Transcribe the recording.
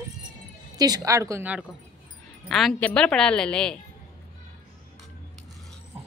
తీసుకో, ఆడుకో, ఇంకా ఆడుకో. ఆమెకు దెబ్బలు పడాలే.